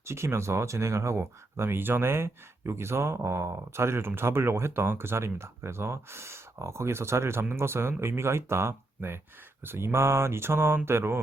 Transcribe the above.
지키면서 진행을 하고, 그 다음에 이전에 여기서 자리를 좀 잡으려고 했던 그 자리입니다. 그래서 거기서 자리를 잡는 것은 의미가 있다. 네. 그래서 22,000원대로.